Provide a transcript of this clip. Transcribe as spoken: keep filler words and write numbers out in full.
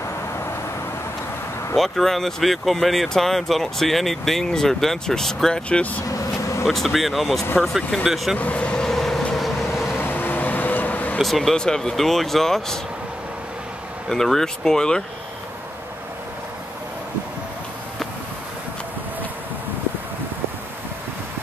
Walked around this vehicle many a times. I don't see any dings or dents or scratches. Looks to be in almost perfect condition. This one does have the dual exhaust and the rear spoiler.